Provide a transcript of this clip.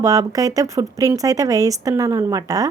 బాబుకి అయితే foot prints అయితే వేయిస్తున్నాను అనమాట.